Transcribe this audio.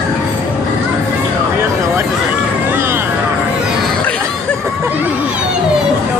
He doesn't know what to think.